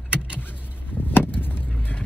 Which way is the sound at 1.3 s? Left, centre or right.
Left.